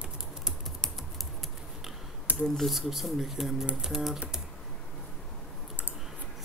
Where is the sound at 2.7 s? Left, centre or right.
Centre.